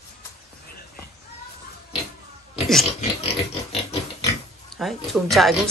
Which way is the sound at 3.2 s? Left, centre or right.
Centre.